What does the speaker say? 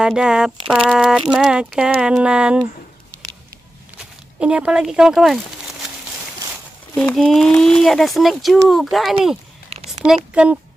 Dapat makanan. Ini apa lagi kawan-kawan? Ini ada snack juga nih. Snack.